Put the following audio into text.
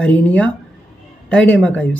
अरेनिया डायडेमा का यूज़।